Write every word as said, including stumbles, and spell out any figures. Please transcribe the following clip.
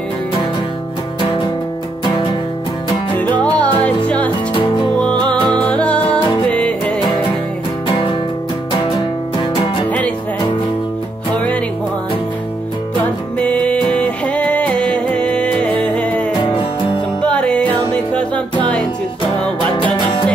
And I just wanna be anything or anyone but me. Somebody help me, 'cause I'm dying too slow. Why does my